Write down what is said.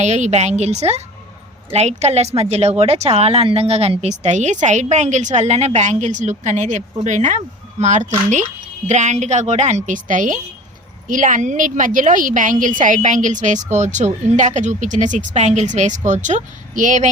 ఈ bangles light colours మధ్యలో కూడా చాలా అందంగా కనిపిస్తాయి. సైడ్ బ్యాంగిల్స్ వల్లనే బ్యాంగిల్స్ లుక్ అనేది ఎప్పుడైనా మారుతుంది, గ్రాండ్గా కూడా అనిపిస్తాయి. ఇలా అన్నిటి మధ్యలో ఈ bangles, side bangles వేసుకోవచ్చు. ఇందాక చూపించిన 6 బ్యాంగిల్స్ వేసుకోవచ్చు. ఏవైనా.